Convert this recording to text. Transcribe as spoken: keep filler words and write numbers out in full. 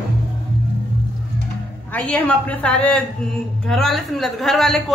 आइए हम अपने सारे घर वाले से मिलत, घर वाले को।